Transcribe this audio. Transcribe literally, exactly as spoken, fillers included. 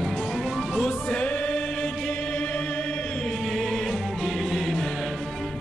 Bu sevginin diline.